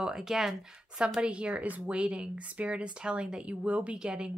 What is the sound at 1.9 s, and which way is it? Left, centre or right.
Speech, right.